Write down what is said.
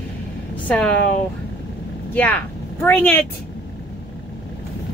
So, yeah, bring it!